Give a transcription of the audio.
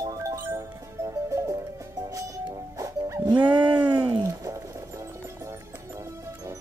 Yay!